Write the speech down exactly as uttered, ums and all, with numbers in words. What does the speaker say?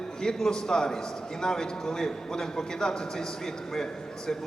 Гідну старість. І навіть коли будемо покидати цей світ, ми це